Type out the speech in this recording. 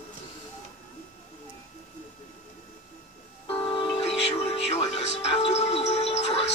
Be sure to join us after the movie for a